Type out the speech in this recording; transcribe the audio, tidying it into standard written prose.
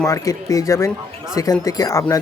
Market পেয়ে যাবেন। সেখান থেকে আপনার।